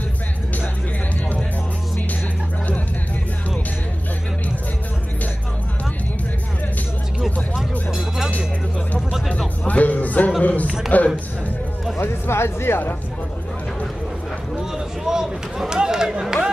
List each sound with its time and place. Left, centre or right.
9.7 s music: left
10.4 s a sound: left
10.9 s music: left
12.0 s music: left
14.6 s run: centre